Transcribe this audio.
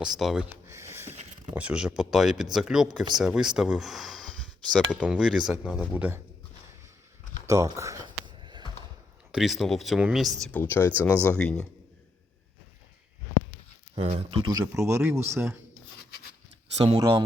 Поставити. Ось уже потаї під закльопки, все виставив, все потім вирізати треба буде. Так. Тріснуло в цьому місці, виходить, на загині. Тут уже проварив усе. Саму раму.